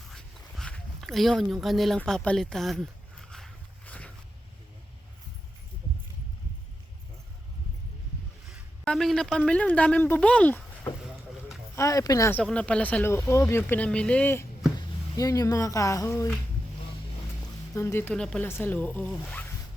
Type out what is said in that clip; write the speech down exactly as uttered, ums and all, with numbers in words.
Ayun, yung kanilang papalitan. Daming napamili, ang daming bubong. Ah, eh, pinasok na pala sa loob yung pinamili. Yun yung mga kahoy. Nandito na pala sa loob.